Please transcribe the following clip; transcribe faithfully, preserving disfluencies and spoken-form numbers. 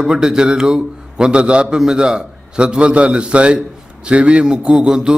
చేపట్టే చర్యలు కొంత జాప్యం మీద సత్ఫలితాలు ఇస్తాయి. చెవి, ముక్కు, గొంతు.